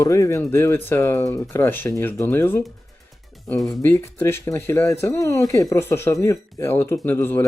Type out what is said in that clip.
Він дивиться краще, ніж донизу. В бік трішки нахиляється. Ну, окей, просто шарнір, але тут не дозволяє.